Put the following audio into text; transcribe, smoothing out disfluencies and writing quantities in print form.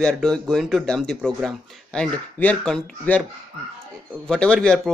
We are going to dump the program, and we are whatever we are.